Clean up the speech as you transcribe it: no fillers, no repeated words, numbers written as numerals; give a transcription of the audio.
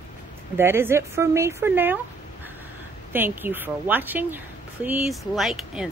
That is it for me for now. Thank you for watching. Please like and